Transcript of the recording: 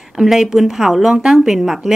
ဢမ်ႇလႆႈပိုၼ်ၽၢဝ်ႇလွင်ႈတၢင်းပဵၼ်မၢၵ်ႇလႅင်း